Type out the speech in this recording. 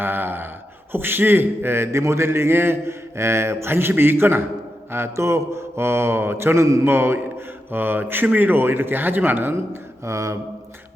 혹시 리모델링에 관심이 있거나 또 저는 뭐 취미로 이렇게 하지만은.